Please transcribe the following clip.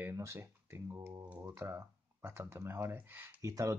No sé, tengo otras bastante mejores. Y esta lo